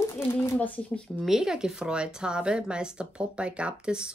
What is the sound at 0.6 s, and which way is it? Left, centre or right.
Speech, left.